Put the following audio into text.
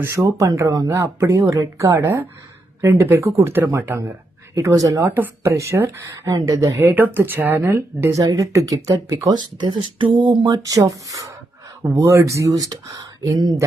Show பண்ணுறவங்க அப்படியே ஒரு ரெட் கார்டை ரெண்டு பேருக்கும் கொடுத்துட மாட்டாங்க. It was a lot of pressure and the head of the channel decided to give that because there was too much of words used in.